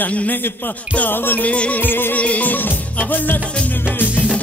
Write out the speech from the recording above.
යන්න එපා තාවලේ අවලස්සන වේවි.